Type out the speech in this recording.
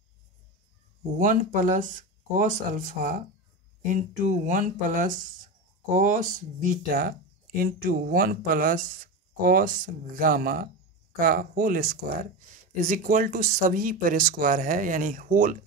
1 plus cos alpha into 1 plus cos beta into 1 plus cos gamma का whole square is equal to सभी पर square है, यानी whole.